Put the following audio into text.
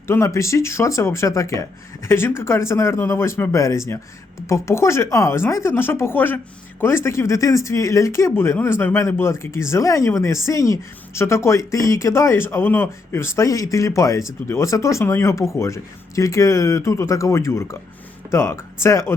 То напишіть, що це взагалі таке. Жінка каже, це, мабуть, на 8 березня. Похоже, знаєте, на що похоже? Колись такі в дитинстві ляльки були, ну не знаю, в мене були такі якісь зелені, вони сині, що таке, ти її кидаєш, а воно встає і теліпається туди. Оце точно на нього похоже. Тільки тут отака дюрка. Так, це.